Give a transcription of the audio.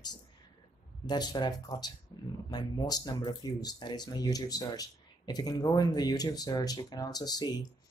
That's where I've got my most number of views. That is my YouTube search. If you can go in the YouTube search, you can also see.